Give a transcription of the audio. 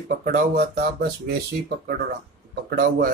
पकड़ा हुआ था बस वैसे ही पकड़ा हुआ।